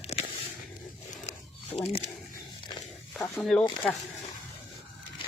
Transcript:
สวน ผักมันรกค่ะ